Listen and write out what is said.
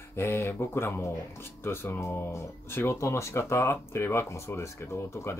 僕らもきっとその仕事の仕方、テレワークもそうですけどとか。